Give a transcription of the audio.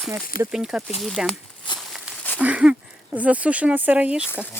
Ми до пенька підійдемо. Засушена сироїжка.